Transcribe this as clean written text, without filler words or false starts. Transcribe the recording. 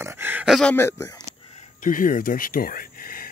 As I met them to hear their story.